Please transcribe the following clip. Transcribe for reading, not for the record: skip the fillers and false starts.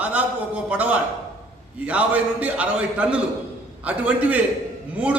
దాదాపు ఒక్కో పడవ 50 నుండి 60 టన్నులు, అటువంటివి 3.